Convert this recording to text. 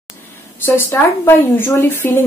So I start by usually filling